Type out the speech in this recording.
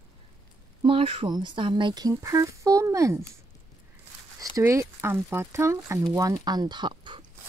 Mushrooms are making performance. 3 on bottom and 1 on top.